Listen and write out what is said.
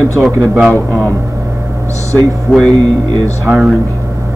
I'm talking about Safeway is hiring.